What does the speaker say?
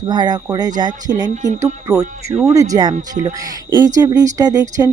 ভাড়া করে যাচ্ছিলেন, কিন্তু প্রচুর জ্যাম ছিল। এই যে ব্রিজটা দেখছেন,